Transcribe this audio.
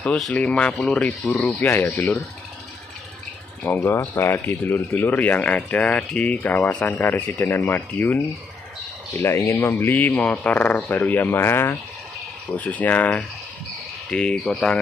Rp150.000 ya dulur. Monggo bagi dulur-dulur yang ada di kawasan Karesidenan Madiun, bila ingin membeli motor baru Yamaha khususnya di kota